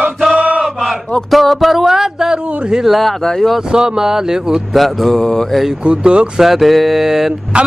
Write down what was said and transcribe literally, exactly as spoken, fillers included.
Oktoobar waa daruur hilaacdayo Soomaali u da'do ay ku doogsadeen.